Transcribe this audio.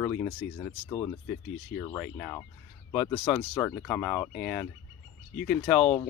Early in the season, it's still in the 50s here right now, but the sun's starting to come out, and you can tell.